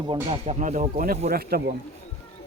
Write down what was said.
বনটা আছে, আপনারা দেখো অনেক বড় একটা বন।